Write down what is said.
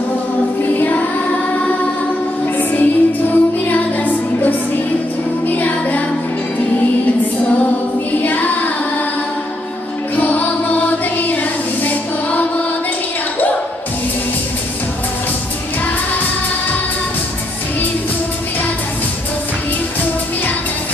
Sofía, sin tu mirada sigo sin tu mirada. Dime, Sofía, cómo te mira, dime cómo te mira. Dime, Sofía, sin tu mirada sigo sin tu mirada.